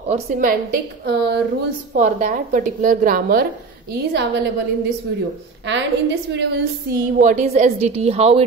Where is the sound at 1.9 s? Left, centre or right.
Right.